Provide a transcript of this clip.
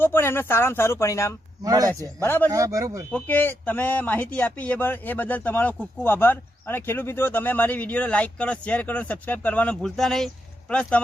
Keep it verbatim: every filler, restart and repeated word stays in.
તો પણ એમને સારામાં સારું પરિણામ મળે છે. બરાબર છે? હા, બરોબર. ઓકે, તમે માહિતી આપી એ બ- એ બદલ તમારો ખૂબ ખૂબ આભાર. અને ખેડૂત મિત્રો, તમે મારી વિડીયોને લાઇક કરો, શેર કરો, સબસ્ક્રાઇબ કરવાનું ભૂલતા નહીં. પ્લસ.